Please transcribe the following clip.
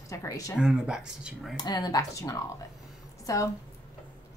decoration. And then the back stitching, right? And then the back stitching on all of it. So.